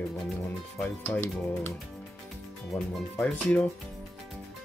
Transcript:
1155 or 1150.